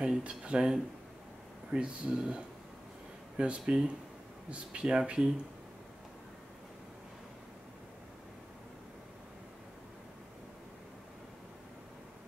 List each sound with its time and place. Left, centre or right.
0.0 s speech: centre